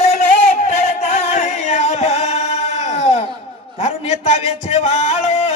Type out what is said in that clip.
लोक टळताणी आब। तारो नेता वेचेवाळो